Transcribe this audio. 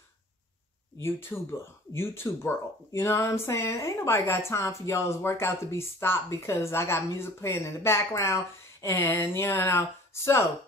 YouTuber, you know what I'm saying? Ain't nobody got time for y'all's workout to be stopped because I got music playing in the background and, you know, so.